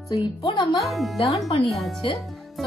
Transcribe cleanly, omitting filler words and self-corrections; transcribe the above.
So இப்போ நம்ம learn பண்ணியாச்சு. ஸோ